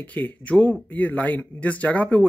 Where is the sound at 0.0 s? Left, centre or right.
Centre.